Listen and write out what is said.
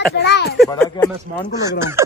बड़ा है। बड़ा क्या मैं आसमान को लग रहा हूँ?